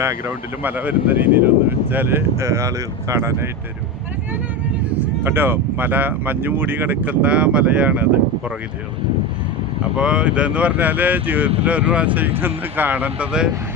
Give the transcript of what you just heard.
ബാക്ക്ഗ്രൗണ്ടിൽ മല വരുന്ന രീതിയിലൊന്ന് വെച്ചാൽ ആളുകൾ കാണാനായിട്ട് വരും. കണ്ടോ, മല മഞ്ഞ് മൂടി കിടക്കുന്ന മലയാണത് പുറകിലുള്ളത്. അപ്പോൾ ഇതെന്ന് പറഞ്ഞാൽ ജീവിതത്തിൽ ഒരു പ്രാവശ്യം ഒന്ന് കാണേണ്ടത്.